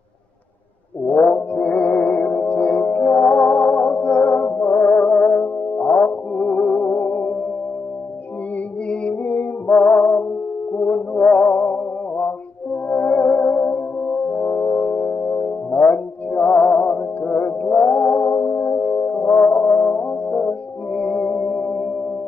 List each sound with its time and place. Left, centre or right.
1.0 s music: centre
6.9 s music: left
9.2 s music: left
9.7 s music: left
17.6 s brass instrument: centre